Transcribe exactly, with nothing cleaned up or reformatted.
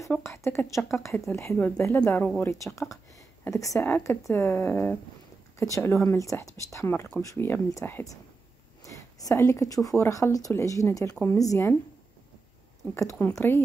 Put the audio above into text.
الفوق حتى كتشقق، حيت الحلوة البهله ضروري تشقق. هذيك الساعة كت كتشعلوها من التحت باش تحمر لكم شوية من التحت. الساعة اللي كتشوفوا راه خلطتوا العجينة ديالكم مزيان، كتكون طرية.